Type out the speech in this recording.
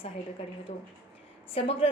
સાહેબે કર્યું હતું. સમગ્ર.